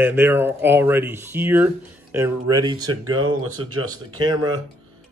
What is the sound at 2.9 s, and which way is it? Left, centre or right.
Speech, right.